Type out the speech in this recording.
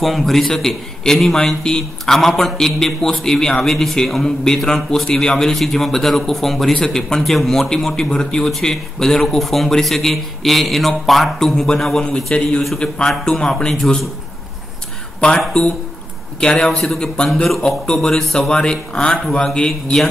Form ભરી શકે એની માહિતી. આમાં પણ એક બે પોસ્ટ એવી આવેલી છે, અમુક બે ત્રણ પોસ્ટ એવી આવેલી છે જેમાં બધા લોકો ફોર્મ ભરી શકે, પણ જે મોટી મોટી ભરતીઓ છે બધા લોકો ફોર્મ ભરી શકે એનો પાર્ટ 2 હું બનાવવાનું વિચારી રહ્યો છું કે પાર્ટ 2માં આપણે જોશું. પાર્ટ 2 ક્યારે આવશે? તો કે 15 ઓક્ટોબરે સવારે 8 વાગે જ્ઞાન.